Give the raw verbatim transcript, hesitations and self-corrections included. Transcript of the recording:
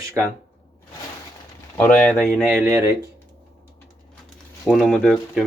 Yapışkan. Oraya da yine eleyerek unumu döktüm.